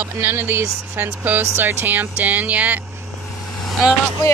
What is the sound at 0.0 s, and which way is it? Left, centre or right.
Speech, right.